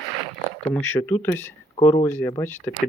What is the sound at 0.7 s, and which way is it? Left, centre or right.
Speech, centre.